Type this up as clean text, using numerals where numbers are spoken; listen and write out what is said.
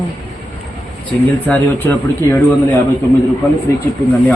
Single sari వచ్చేటప్పటికి 759 రూపాయలు, free shipping అండి.